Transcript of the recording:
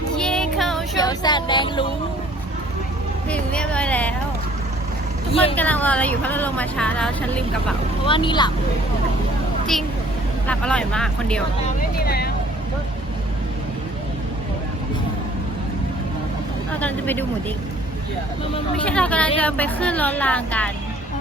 เย่เข้า เขียวแสดแดงลุง ถึงเรียบร้อยแล้ว ทุกคนกำลังรอเราอยู่เพราะเราลงมาช้าแล้วฉันลืมกระเป๋า เพราะว่านี่หลับ จริงหลับอร่อยมากคนเดียว เรากำลังจะไปดูหมูเด้งไม่ใช่เรากำลังจะไปขึ้นรถรางกัน